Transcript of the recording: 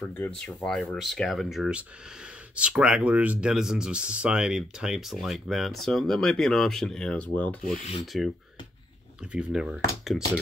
For good survivors, scavengers, scragglers, denizens of society, types like that. So that might be an option as well to look into if you've never considered.